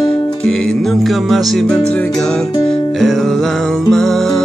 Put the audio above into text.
que nunca más iba a entregar el alma.